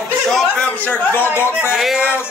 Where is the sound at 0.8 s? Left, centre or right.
Left.